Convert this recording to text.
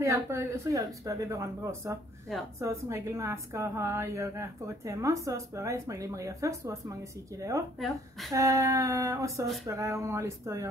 Så spør vi hverandre også. Så som regel når jeg skal gjøre for et tema, så spør jeg som regel Maria først, hun har så mange syke ideer. Og så spør jeg om hun har lyst til å gjøre.